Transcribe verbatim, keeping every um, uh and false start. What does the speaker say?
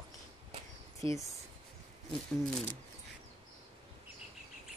Fiz um, um,